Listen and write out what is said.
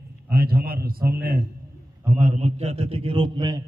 आज हमारे सामने हमारे मुख्य अतिथि के रूप में।